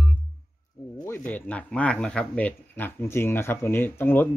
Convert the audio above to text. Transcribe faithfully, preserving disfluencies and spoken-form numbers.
โอ้ยเบสหนักมากนะครับ เบสหนักจริงๆนะครับ ตัวนี้ต้องลด